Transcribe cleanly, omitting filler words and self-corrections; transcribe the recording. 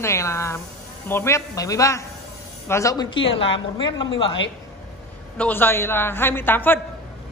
Này là 1m73 và rộng bên kia là 1m57. Độ dày là 28 phân.